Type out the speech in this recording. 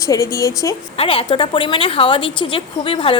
ছেড়ে দিয়েছে। আর এতটা পরিমাণে হাওয়া দিচ্ছে যে খুবই ভালো।